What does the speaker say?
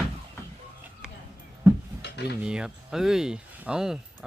วิ่งหนีครับ เอ้ย เอา